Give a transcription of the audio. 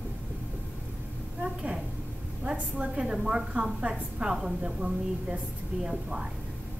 Okay, let's look at a more complex problem that will need this to be applied.